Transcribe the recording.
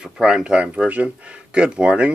For primetime version. Good morning.